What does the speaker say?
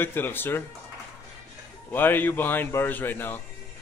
Convicted of, sir? Why are you behind bars right now?